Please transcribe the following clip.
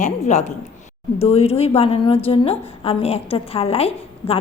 And vlogging. দই রুই বানানোর জন্য আমি একটা থালায়।